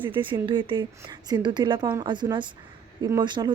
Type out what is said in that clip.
तिथे सिंधू येते. सिंधू तिला पाहून अजूनच इमोशनल.